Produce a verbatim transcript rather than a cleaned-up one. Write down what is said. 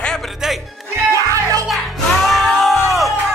Happy today. Yeah. Well, I know what. Oh!